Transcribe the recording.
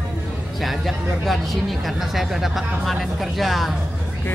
Saya ajak keluarga di sini karena saya sudah dapat permanen kerja.